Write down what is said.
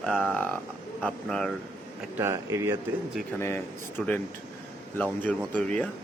আপনার একটা এরিয়াতে, যেখানে স্টুডেন্ট লাউঞ্জের মতো এরিয়া।